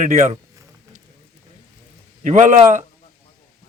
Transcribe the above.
రెడ్డి గారు. ఇవాళ.